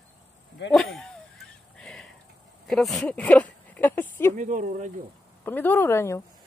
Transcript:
Красиво. Помидор уронил. Помидор уронил?